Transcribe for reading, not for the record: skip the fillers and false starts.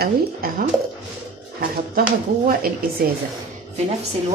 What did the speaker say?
قوي اهو. هحطها جوه الازازه في نفس الوقت.